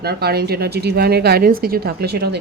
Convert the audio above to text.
আপনার current energy, ডিভাইনের guidance কিছু থাকলে সেটাও।